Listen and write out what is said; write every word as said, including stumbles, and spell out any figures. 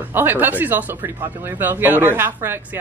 Okay, Perfect. Pepsi's also pretty popular though. Yeah, oh, it or Half Rex, yeah.